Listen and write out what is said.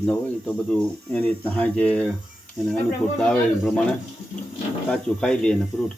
ન હોય તો બધું એની રીતના સાંજે એને અનુકૂળતા આવે એ પ્રમાણે કાચું ખાઈ લે અને ફ્રૂટ.